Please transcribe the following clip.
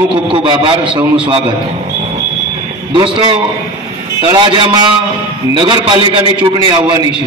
ખૂબ ખૂબ આભાર, સૌનું સ્વાગત. દોસ્તો, તળાજામાં નગરપાલિકાની ચૂંટણી આવવાની છે.